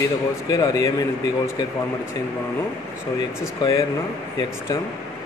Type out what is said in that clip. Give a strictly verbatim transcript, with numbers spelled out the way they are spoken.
The whole square or a minus b whole square format change பண்ணணும். So X ஸ்கொயர்னா X term.